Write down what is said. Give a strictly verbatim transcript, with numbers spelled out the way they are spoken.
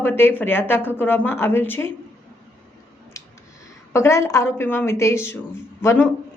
બાબતે ફરિયાદ દાખલ કરવામાં આવેલ છે. પકડાયેલ આરોપીમાં મિતેશ વનુ.